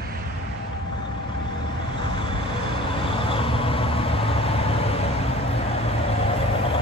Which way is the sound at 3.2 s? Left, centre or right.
Centre.